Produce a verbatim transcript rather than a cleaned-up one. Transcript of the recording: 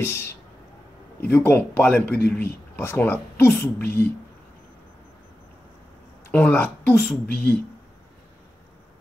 Il veut qu'on parle un peu de lui parce qu'on l'a tous oublié. On l'a tous oublié.